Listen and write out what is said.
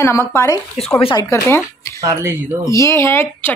नमक पारे, इसको भी साइड करते हैं। पार्ले जी दो। ये है।